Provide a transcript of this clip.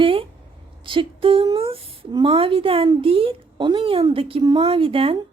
Ve çıktığımız maviden değil, onun yanındaki maviden.